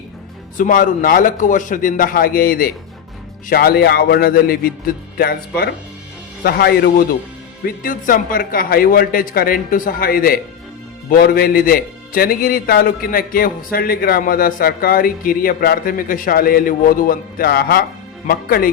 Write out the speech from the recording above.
ಸುಮಾರು 4 ವರ್ಷದಿಂದ ಹಾಗೇ ಇದೆ. ಶಾಲೆಯ ಆವರಣದಲ್ಲಿ ವಿದ್ಯುತ್ ಟ್ರಾನ್ಸ್ಫಾರ್ಮರ್ ಸಹ ಇರುವುದು. ವಿದ್ಯುತ್ ಸಂಪರ್ಕ, high voltage current ಸಹ ಇದೆ. ಬೋರ್ವೆಲ್ ಇದೆ. ಚನ್ನಗಿರಿ ತಾಲೂಕಿನ ಕೆ ಹೊಸಳ್ಳಿ ಗ್ರಾಮದ ಸರ್ಕಾರಿ ಕಿರಿಯ ಪ್ರಾಥಮಿಕ ಶಾಲೆಯಲ್ಲಿ ಓದುವಂತಹ ಮಕ್ಕಳಿಗೆ.